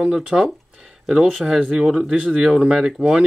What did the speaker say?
On the top. It also has this is the automatic winding.